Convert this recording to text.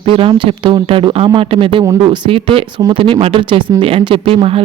రామ్ చెప్తూ ఉంటాడు. ఆ మాట మీదే ఉండు, సీతే సుమతిని మర్డర్ చేసింది అని చెప్పి.